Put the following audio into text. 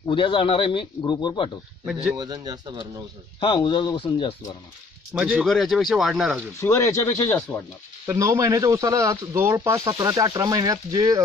उद्या जाणार आहे, मी ग्रुपवर पाठवतो. म्हणजे वजन जास्त भरणार ऊसाचं. हा, उद्या वजन जास्त भरणार. म्हणजे शुगर याच्यापेक्षा वाढणार अजून. शुगर याच्यापेक्षा जास्त वाढणार. तर 9 महिन्याच्या ऊसाला जवळपास 17 ते 18 महिन्यात जे.